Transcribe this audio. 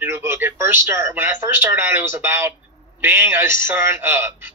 To do a book. When I first started out, it was about being a son of.